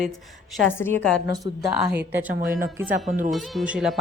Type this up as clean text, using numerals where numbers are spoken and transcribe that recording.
शास्त्रीय कारणंसुद्धा आहेत, त्याच्यामुळे नक्कीच आपण रोज तुळशीला.